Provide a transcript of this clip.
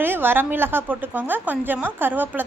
வரமிளகாய் போட்டுக்கோங்க. கொஞ்சமாக கருவேப்பிலை.